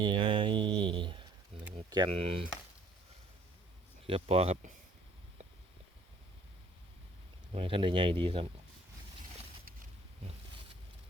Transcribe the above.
นี่ไง หนึ่งแก่น เขือเปอครับ ไว้ท่านได้ใหญ่ดีครับ